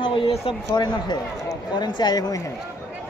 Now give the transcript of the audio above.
वो ये सब फॉरेनर है, फॉरेन से आए हुए हैं।